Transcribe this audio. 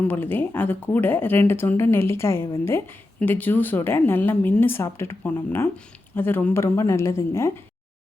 பொழுதே அது கூட 2 துண்டு நெல்லிக்காயை வந்து இந்த ஜூஸோட நல்லா மென்று சாப்பிட்டுட்டு போனோம்னா அது ரொம்ப ரொம்ப நல்லதுங்க.